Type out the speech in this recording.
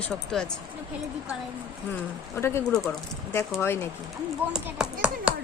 শক্ত আছে। ফেলে দিই কড়াইয়ের মধ্যে। ওটাকে গুঁড়ো করো, দেখো হয় নাকি। আমি বোন কেটে।